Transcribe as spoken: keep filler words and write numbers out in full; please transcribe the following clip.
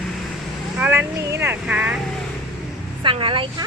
เอาร้านนี้เหรอคะ สั่งอะไรคะ?